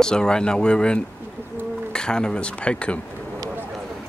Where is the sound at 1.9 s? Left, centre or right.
Centre.